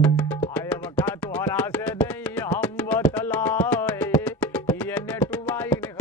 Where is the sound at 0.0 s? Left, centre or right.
Centre.